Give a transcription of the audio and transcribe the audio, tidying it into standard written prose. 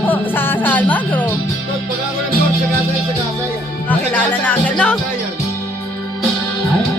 Sa Almagro. Pag ako ng door, sagasa, sagasa yan. Makilala na agad, no? Ay.